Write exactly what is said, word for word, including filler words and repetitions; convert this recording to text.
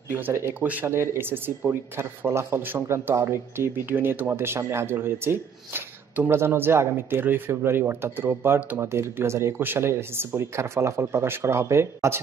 দুই হাজার একুশ সালের এসএসসি পরীক্ষার ফলাফল সংক্রান্ত আরও একটি ভিডিও নিয়ে তোমাদের সামনে হাজির হয়েছি। তোমরা জানো যে আগামী তেরোই ফেব্রুয়ারি অর্থাৎ রোববার তোমাদের দুই হাজার একুশ সালের এসএসসি পরীক্ষার ফলাফল প্রকাশ করা হবে। আজ।